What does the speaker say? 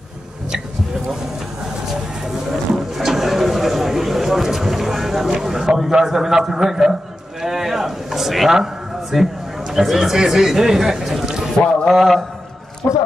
Hope you guys have enough to drink, huh? Huh? See? Excellent. Well, what's up?